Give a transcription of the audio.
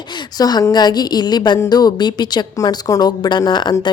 So ಹಾಗಾಗಿ ಇಲ್ಲಿ ಬಂದು BP check ಮಾಡಿಸ್ಕೊಂಡು ಹೋಗ್ಬಿಡೋಣ ಅಂತ.